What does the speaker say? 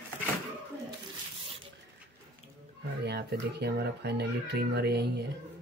और यहाँ पे देखिए हमारा फाइनली ट्रिमर यही है।